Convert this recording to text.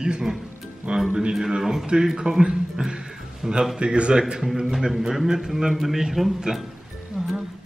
Und dann bin ich wieder runtergekommen und hab dir gesagt, nimm den Müll mit und dann bin ich runter. Aha.